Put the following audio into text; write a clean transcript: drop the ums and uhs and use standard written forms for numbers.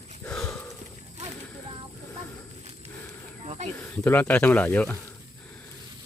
Bakit? Ito lang tayo sa malayo.